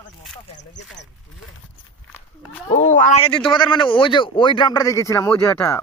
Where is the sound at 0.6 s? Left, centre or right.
Left.